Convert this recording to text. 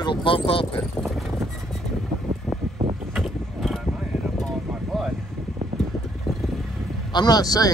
It'll bump up it. I might end up hauling my butt. I'm not saying.